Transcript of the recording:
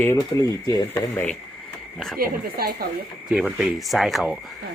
ลอตเตอรี่เจนไปทางไหนนะครับผม เจ๊เพิ่นไปใส่เขาอยู่ เจมันไปซ้ายเขา